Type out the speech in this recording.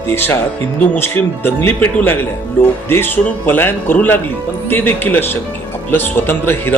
देशात हिंदू मुस्लिम दंगली पेटू लागल्या, लोक देश सोडून पलायन करू लागली, पण ते देखील अशक्य. आपलं स्वतंत्र हिरा.